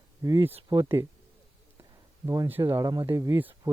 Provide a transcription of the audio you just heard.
20 पोते, 200 झाडामध्ये 20 पोते.